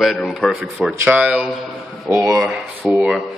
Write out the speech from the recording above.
Bedroom, perfect for a child or for